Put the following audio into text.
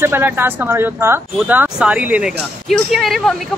सबसे पहला टास्क हमारा जो था वो था साड़ी लेने का, क्योंकि मेरी मम्मी को।